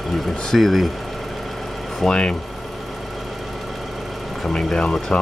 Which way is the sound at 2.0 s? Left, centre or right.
Left.